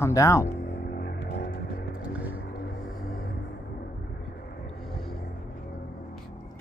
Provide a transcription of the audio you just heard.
Come down.